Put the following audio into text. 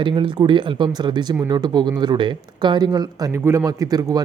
കാര്യങ്ങളിൽ കൂടി അല്പം ശ്രദ്ധിച്ച് മുന്നോട്ട് പോകുന്നതിലൂടെ കാര്യങ്ങൾ അനുകൂലമാക്കി തീർക്കുവാൻ.